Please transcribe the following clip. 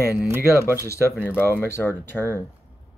And you got a bunch of stuff in your Bible, it makes it hard to turn.